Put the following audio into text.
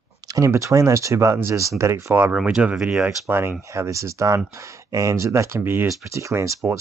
And in between those two buttons is synthetic fiber, and we do have a video explaining how this is done, and that can be used particularly in sports.